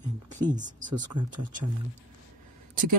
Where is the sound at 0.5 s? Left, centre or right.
Right.